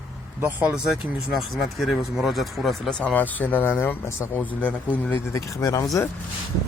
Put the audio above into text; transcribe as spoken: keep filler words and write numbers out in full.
Xudo xohlasa, kimga shunaqa xizmat kerak bo'lsa, murojaat qilaverasizlar. Salom, ham masalan, o'zinglarni ko'ngilinglardagi qilib beramiz.